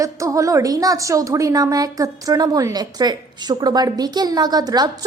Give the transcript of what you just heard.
মৃত্যু হল রীনা চৌধুরী নামে এক তৃণমূল নেত্রীর। শুক্রবার বিকেল নাগাদ রাজ্য